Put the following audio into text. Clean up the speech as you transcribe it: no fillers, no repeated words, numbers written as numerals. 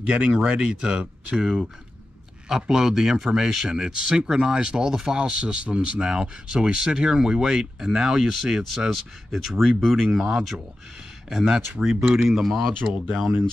Getting ready to upload the information. It's synchronized all the file systems now. So we sit here and we wait, and now you see it says it's rebooting module. And that's rebooting the module down.